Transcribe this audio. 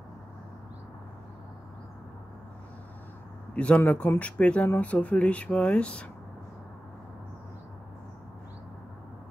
Die Sonne kommt später noch, soviel ich weiß.